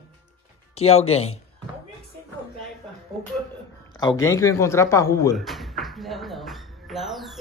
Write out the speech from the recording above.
Que alguém? Alguém que você encontrar aí pra rua. Alguém que eu encontrar pra rua. Não, não. Lá onde